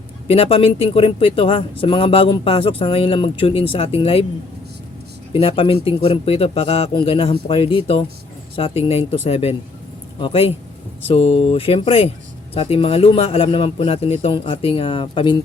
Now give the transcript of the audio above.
Pinapaminting ko rin po ito ha, sa mga bagong pasok sa ngayon lang mag-tune in sa ating live. Pinapaminting ko rin po ito para kung ganahan po kayo dito sa ating 9 to 7. Okay? So, syempre, sa ating mga luma, alam naman po natin itong ating paminting.